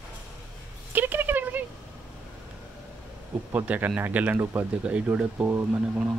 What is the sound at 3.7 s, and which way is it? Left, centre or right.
Speech, right.